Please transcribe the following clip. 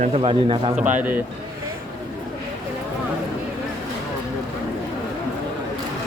สบายดีนะครับ สบายดี.